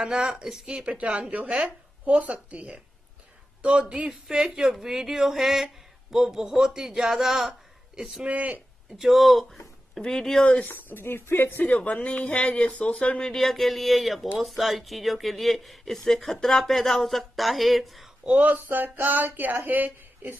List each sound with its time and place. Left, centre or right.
0.0 s speech: centre
0.9 s a woman's voice: right
4.1 s speech: centre
8.3 s a woman's voice: right
8.9 s speech: centre
10.0 s speech: centre
10.4 s speech: left
10.7 s speech: left
11.6 s speech: left
13.3 s speech: centre
18.2 s speech: right
18.5 s speech: right